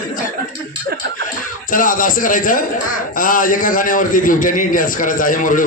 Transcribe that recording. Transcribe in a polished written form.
चला, आता असं करायचं, हा, एका गाण्यावरती दिवट्याने डॅन्स करायचा आहे मुरळी.